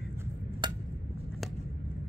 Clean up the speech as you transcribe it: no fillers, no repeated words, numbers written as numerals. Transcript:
(no speech)